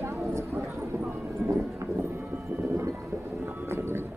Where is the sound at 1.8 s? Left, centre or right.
Right.